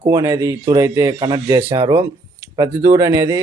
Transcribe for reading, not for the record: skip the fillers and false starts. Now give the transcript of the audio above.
అనేది ఈ తూరు అయితే కనెక్ట్ చేశారు. ప్రతి తూరు అనేది.